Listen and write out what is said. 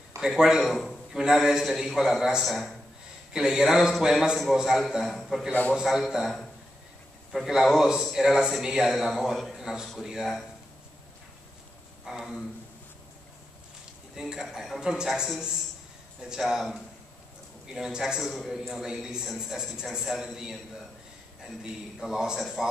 Recuerdo que una vez le dijo a la raza que leyeran los poemas en voz alta, porque la voz era la semilla del amor en la oscuridad. I think I'm from Texas, which, in Texas, lately since SB 1070 and the laws that follow.